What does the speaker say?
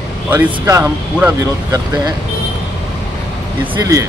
और इसका हम पूरा विरोध करते हैं। इसीलिए।